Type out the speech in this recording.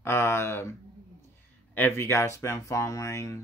If you guys been following